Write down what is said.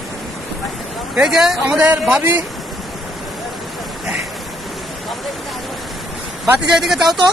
এই যে আমাদের ভাবি, বাতি এদিকে যাও তো।